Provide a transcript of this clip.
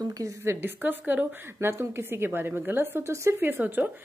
तुम किसी से डिस्कस करो, ना तुम किसी के बारे में गलत सोचो, सिर्फ ये सोचो।